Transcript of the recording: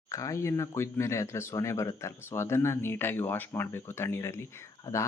ಕಾಯಿಯನ್ನು ಕೊಯ್ದ ಮೇಲೆ ಅದರ ಸೊನೆ ಬರುತ್ತಲ್ಲ, ಸೊ ಅದನ್ನು ನೀಟಾಗಿ ವಾಶ್ ಮಾಡಬೇಕು ತಣ್ಣೀರಲ್ಲಿ.